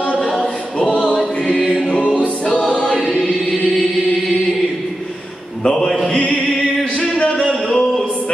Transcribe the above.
Потину стоїть. Нова хижина.